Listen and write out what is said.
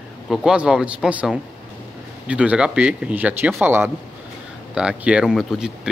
Colocou as válvulas de expansão de 2 HP, que a gente já tinha falado, tá? Que era um motor de